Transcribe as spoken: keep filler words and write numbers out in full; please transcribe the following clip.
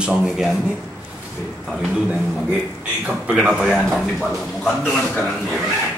සොං එක යන්නේ. මේ තරිඳු දැන් මගේ මේකප් එකට අත ගන්න යන්නේ, බලමු මොකද්ද මට කරන්න ඕනේ.